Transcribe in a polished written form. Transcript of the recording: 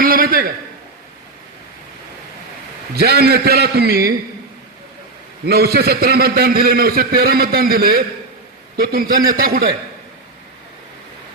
माहितीये का? ज्या नेत्याला तुम्ही 917 मतदान दिले, 913 मतदान दिले, तो तुमचा नेता कुठं आहे?